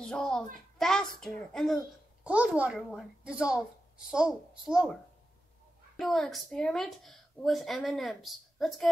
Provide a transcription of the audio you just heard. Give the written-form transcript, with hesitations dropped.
Dissolved faster, and the cold water one dissolved slower. Do an experiment with M&M's. Let's get